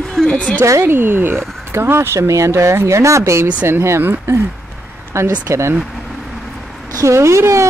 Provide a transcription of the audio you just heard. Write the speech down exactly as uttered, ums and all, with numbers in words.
It's dirty. Gosh, Amanda, you're not babysitting him. I'm just kidding. Kaden.